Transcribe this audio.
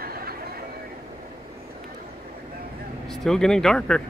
Still getting darker.